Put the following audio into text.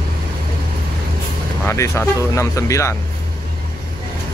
MAD 169.